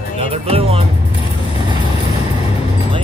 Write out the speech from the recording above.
Another blue one.